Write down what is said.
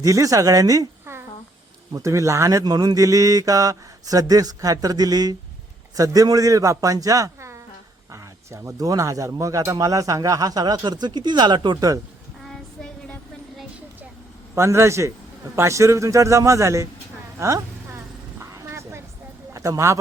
दिली सगळ्यांनी? हा. मग तुम्ही लहान आहेत म्हणून दिली का श्रद्धे खातर दिली? श्रद्धेमुळे दिली बाप्पांच्या? हा. अच्छा, मग 2000. मग आता मला सांगा, हा सगळा खर्च किती झाला टोटल? सगळं 1500च्या. 1500. 500 रुपये तुमच्याकडे जमा झाले. हा. हा, महाप्रसादला. आता.